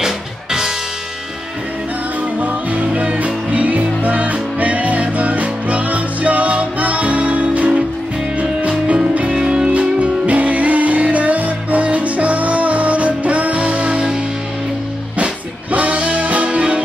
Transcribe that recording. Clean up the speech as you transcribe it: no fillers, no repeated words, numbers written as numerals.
And I wonder if I ever cross your mind. It happens all the time. It's the color of your